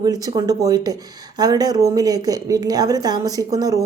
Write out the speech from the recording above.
വിളിച്ചു കൊണ്ടുപോയിട്ട് അവരുടെ റൂമിലേക്ക്, വീട്ടിൽ അവർ താമസിക്കുന്ന.